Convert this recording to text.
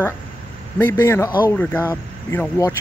Me being an older guy, you know, watching.